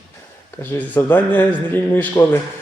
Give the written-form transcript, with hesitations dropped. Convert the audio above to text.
Каже, завдання з недільної школи.